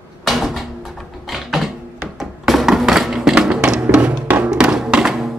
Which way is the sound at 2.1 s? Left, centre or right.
Centre.